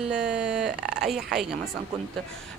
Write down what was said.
اي حاجة، مثلا كنت.